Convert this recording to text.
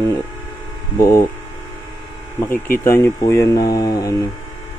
Buo. Makikita nyo po yan na ano.